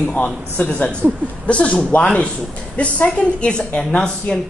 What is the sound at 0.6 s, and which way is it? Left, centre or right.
Speech, left.